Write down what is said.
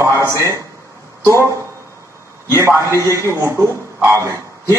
बाहर से, तो ये मान लीजिए कि O2 आ गई, ठीक।